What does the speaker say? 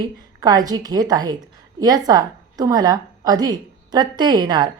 काळजी घेत आहेत याचा तुम्हाला अधिक प्रत्यय येणार.